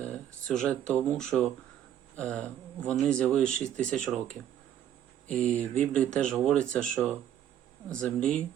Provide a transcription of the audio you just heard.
Сюжет тому, що вони з'явилися 6 тисяч років. І в Біблії теж говориться, що землі.